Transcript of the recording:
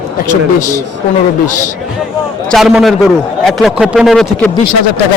120, 15 20। 4 মনের গরু 1,15,000 থেকে 20,000 টাকা।